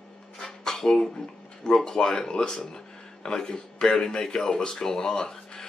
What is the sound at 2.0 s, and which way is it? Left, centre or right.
A man's voice, centre.